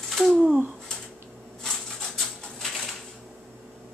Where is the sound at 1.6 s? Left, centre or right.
Centre.